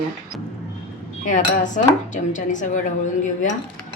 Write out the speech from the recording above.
हे आता असं चमच्याने सगळं ढवळून घेऊया.